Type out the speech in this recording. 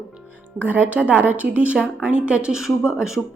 घराच्या दाराची दिशा आणि त्याचे शुभ अशुभ.